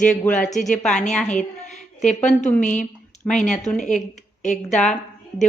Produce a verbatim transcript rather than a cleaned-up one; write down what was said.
जे गुळाचे जे पाणी आहेत ते पण तुम्ही महिन्यातून एक एकदा देऊ.